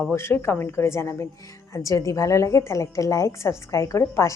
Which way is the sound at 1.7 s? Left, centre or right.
Left.